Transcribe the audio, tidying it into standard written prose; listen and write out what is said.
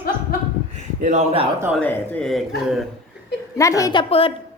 เดี๋ยวลองด่าว่าตอแหลตัวเองคือ นาทีจะเปิด